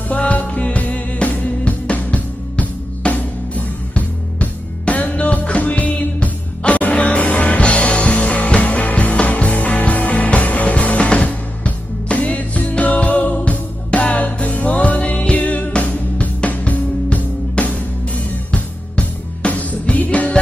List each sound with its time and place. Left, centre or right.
0.1 s music: left